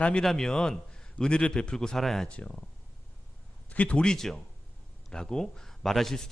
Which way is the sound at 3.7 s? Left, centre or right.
Left.